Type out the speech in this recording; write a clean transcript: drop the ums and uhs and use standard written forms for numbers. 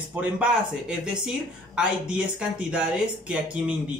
Por envase, es decir, hay 10 cantidades que aquí me indica.